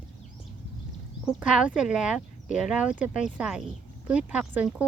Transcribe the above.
คลุกเคล้าเสร็จแล้ว เดี๋ยวเราจะไปใส่พืชผักสวนครัว